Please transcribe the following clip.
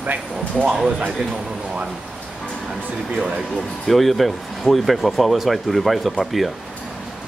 Back for 4 hours. I said, No, I'm sleepy or I go home. You hold it back for 4 hours, why? To revive the puppy ah?